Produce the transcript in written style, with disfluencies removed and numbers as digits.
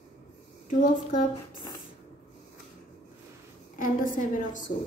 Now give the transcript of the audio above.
Two of Cups and the Seven of Swords.